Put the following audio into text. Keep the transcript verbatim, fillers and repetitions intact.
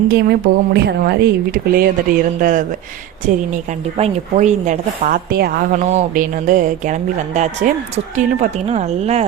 எங்கேயுமே போக முடியாத மாதிரி வீட்டுக்குள்ளேயே வந்துட்டு இருந்தது. சரி, நீ கண்டிப்பாக இங்கே போய் இந்த இடத்த பார்த்தே ஆகணும் அப்படின்னு வந்து கிளம்பி வந்தாச்சு. சுற்றிலும் பார்த்திங்கன்னா நல்ல.